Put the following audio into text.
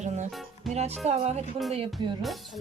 Miraç Talha, hadi bunu da yapıyoruz.